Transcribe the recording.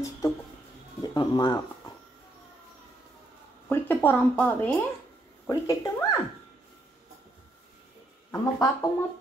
குளிக்க போகிறான்ப்பாவே, குளிக்கட்டுமா? நம்ம பாப்போமா?